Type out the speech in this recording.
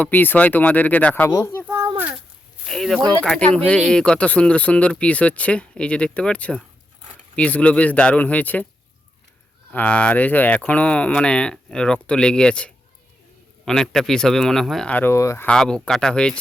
Piece হয় তোমাদেরকে দেখাবো। এই দেখো কাটিং হয়ে এই কত সুন্দর সুন্দর পিস হচ্ছে, এই যে দেখতে পাচ্ছ পিসগুলো বেশ দারুণ হয়েছে। আর এই যে এখনও মানে রক্ত লেগে আছে, অনেকটা পিস হবে মনে হয়, আরও হাফ কাটা হয়েছে।